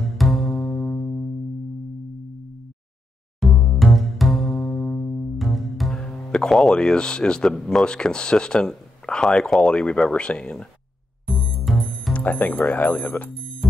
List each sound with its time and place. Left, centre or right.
0.2 s music: centre
3.3 s music: centre
5.9 s speech: centre
11.2 s music: centre
12.1 s speech: left